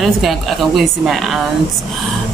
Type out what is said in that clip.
I don't think I can go and see my aunt.